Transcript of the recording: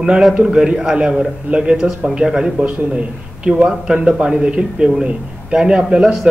उन्हाळ्यातून घरी आल्यावर लगेचच पंख्याखाली बसू नये किंवा थंड पाणी देखील पिऊ नये, त्याने आपल्याला.